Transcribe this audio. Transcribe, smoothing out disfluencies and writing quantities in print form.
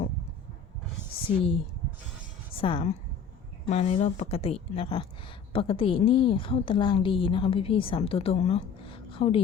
4 3 มาในรอบปกตินะคะ ปกตินี่เข้าตารางดีนะคะพี่ๆ3ตัวตรงเนาะเข้าดี